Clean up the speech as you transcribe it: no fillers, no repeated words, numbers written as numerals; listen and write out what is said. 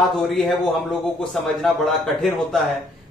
हो रही है वो हम लोगों को समझना बड़ा कठिन होता है।